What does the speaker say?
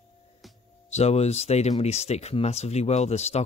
Zoas, they didn't really stick massively well. They're stuck